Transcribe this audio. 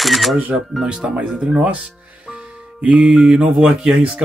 Kenny Rogers já não está mais entre nós. E não vou aqui arriscar.